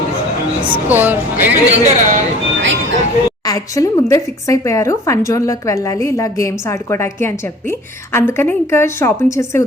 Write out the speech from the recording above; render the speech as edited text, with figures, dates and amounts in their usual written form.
Score. Actually ముందే fix అయిపోయారు fun జోన్లోకి వెళ్ళాలి ఇలా గేమ్స్ ఆడుకోవడానికి అని చెప్పి. అందుకనే ఇంకా షాపింగ్ చేసే.